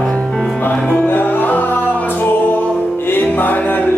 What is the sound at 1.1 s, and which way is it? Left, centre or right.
Music, left.